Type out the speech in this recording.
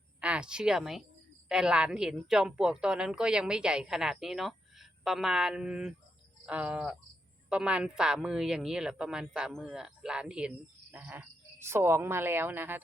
เชื่อไหม แต่หลานเห็นจอมปลวกตอนนั้นก็ยังไม่ใหญ่ขนาดนี้เนาะประมาณฝ่ามืออย่างนี้แหละประมาณฝ่ามือหลานเห็นนะคะสองมาแล้วนะคะ